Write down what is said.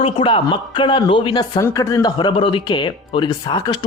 ಕೂಡ ಮಕ್ಕಳ ನೋವಿನ ಸಂಕಟದಿಂದ ಹೊರಬರೋದಿಕ್ಕೆ ಅವರಿಗೆ ಸಾಕಷ್ಟು.